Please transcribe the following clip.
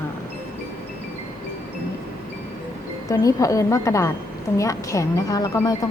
ตัวนี้เผอิญว่ากระดาษตรงนี้แข็งนะคะแล้วก็ไม่ต้อง